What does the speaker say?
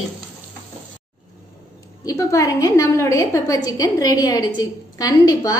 இப்போ பாருங்க, நம்மளுடைய pepper chicken ready ஆயிடுச்சு. கண்டிப்பா.